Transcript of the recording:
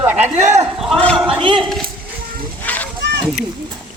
વાઘાજી. હા, હાજી.